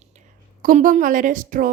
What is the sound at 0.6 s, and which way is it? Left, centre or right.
Speech, right.